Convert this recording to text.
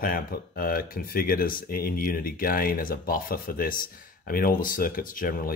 amp configured as in unity gain as a buffer for this. I mean, all the circuits generally.